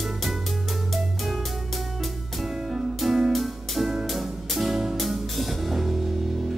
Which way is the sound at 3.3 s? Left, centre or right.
Centre.